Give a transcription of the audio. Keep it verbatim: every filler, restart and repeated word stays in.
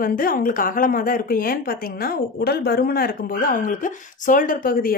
வந்து அவங்களுக்கு அகலமாக தான் இருக்கும். ஏன்னு பார்த்தீங்கன்னா உடல் பருமனாக இருக்கும்போது அவங்களுக்கு ஷோல்டர் பகுதி.